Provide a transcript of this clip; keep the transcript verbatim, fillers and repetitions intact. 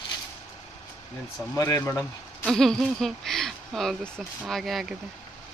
ಏನು ಸಮ್ಮರೇ ಮೇಡಮ್. ಹೌದು ಸರ್, ಹಾಗೆ ಆಗಿದೆ.